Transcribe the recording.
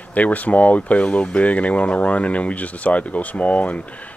They were small, we played a little big, and they went on a run, and then we just decided to go small and.